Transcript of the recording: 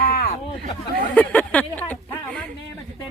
โอ้ย ถ้าเอามันแน่มันสิเต้น